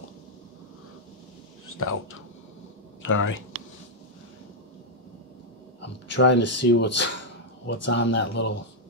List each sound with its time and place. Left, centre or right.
1.7 s speech: left
3.0 s speech: left
5.8 s speech: left